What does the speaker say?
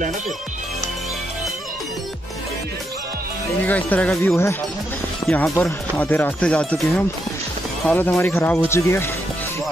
देखिएगा इस तरह का व्यू है यहाँ पर। आधे रास्ते जा चुके हैं हम, हालत हमारी ख़राब हो चुकी है।